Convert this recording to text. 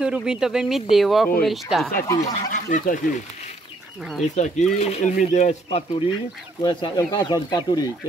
Surubim também me deu, ó como ele está. Esse aqui, esse aqui. Esse aqui, ele me deu esse paturi, com essa, é um casal de paturi.